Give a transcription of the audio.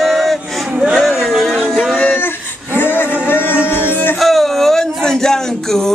Oh, nsanjanko.